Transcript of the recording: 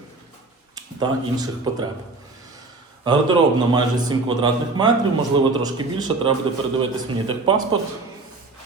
Та інших потреб. Гардеробна майже 7 квадратних метрів, можливо, трошки більше, треба буде передивитись мені техпаспорт.